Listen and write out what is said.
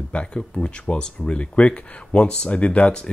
Backup, which was really quick. Once I did that,